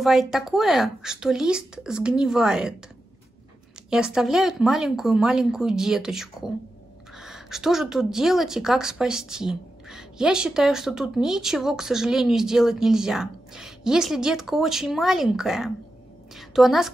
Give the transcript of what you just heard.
Бывает такое, что лист сгнивает и оставляют маленькую-маленькую деточку. Что же тут делать и как спасти? Я считаю, что тут ничего, к сожалению, сделать нельзя. Если детка очень маленькая, то она,